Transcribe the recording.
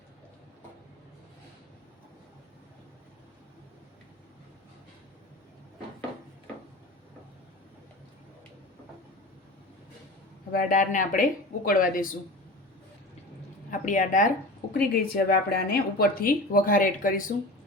હવે આ દાળને આપણે ઉકળવા દઈશું. આપણી આ દાળ ઉકળી ગઈ છે. હવે આપણે આને ઉપરથી વઘાર એડ કરીશું.